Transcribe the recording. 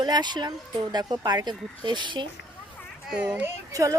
চলে আসলাম। তো দেখো পার্কে ঘুরতে এসেছি। তো চলো।